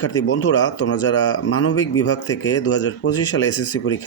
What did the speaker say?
শিক্ষার্থী বন্ধুরা, তোমরা যারা মানবিক বিভাগ থেকে 2025 সালে এসএসসি পরীক্ষা।